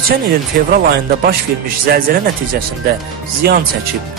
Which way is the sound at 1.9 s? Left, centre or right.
Right.